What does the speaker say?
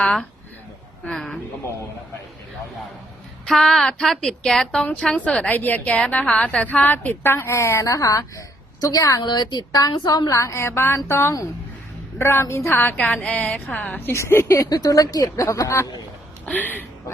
นี่ก็โมแล้วไปเห็นล้อยาง ถ้าติดแก๊สต้องช่างเสิร์ชไอเดียแก๊สนะคะ แต่ถ้าติดตั้งแอร์นะคะ ทุกอย่างเลยติดตั้งซ่อมล้างแอร์บ้านต้อง รามอินทราการแอร์ค่ะ ธุรกิจแบบว่า